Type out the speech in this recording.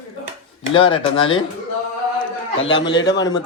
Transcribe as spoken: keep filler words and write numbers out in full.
ഇല്ല, വരട്ടെ എന്നാല്. കല്ലാമലയുടെ മണിമുത്ത്.